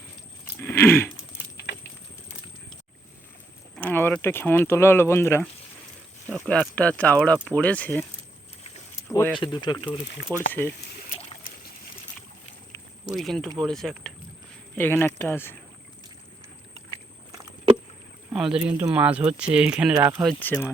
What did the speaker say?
আবার একটা কেমন তোলা হলো বন্ধুরা, একটা চাওড়া পড়েছে, পড়ছে দুটো একটা করে পড়ছে, ওই কিন্তু পড়েছে একটা, এখানে একটা আছে। আমাদের কিন্তু মাছ হচ্ছে, এখানে রাখা হচ্ছে মাছ।